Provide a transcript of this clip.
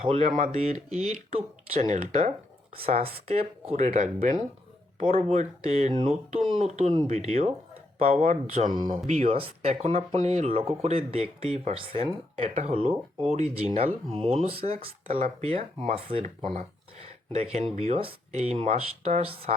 তাহলে আমাদের ইউটিউব চ্যানেলটা সাবস্ক্রাইব করে রাখবেন পরবর্তী নতুন নতুন ভিডিও পাওয়ার জন্য। বিয়স, এখন আপনি লক্ষ্য করে দেখতেই পারছেন এটা হলো original monosex tilapia মাছের পোনা। দেখেন বিয়স, এই মাছটার